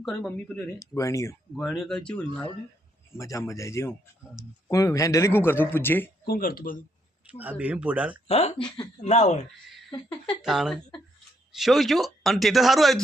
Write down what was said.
કરે મમ્મી પેલી રે? ગોયણીઓ. ગોયણીઓ કરે, કેવું રહ્યું? આવડ્યું? મજા મજા આવી જેવું. કોઈ હેન્ડલિંગ કોણ કરતું પૂછજે. કોણ કરતું બધું? આ બે પોડાળ. હા, ના હોય. તાણ શું શું અને તે તો સારું આવ્યું.